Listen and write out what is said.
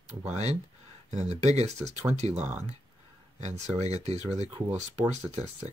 wide, and then the biggest is 20 long. And so we get these really cool spore statistics.